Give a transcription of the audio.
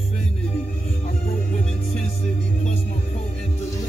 Infinity. I wrote with intensity, plus my potent delivery.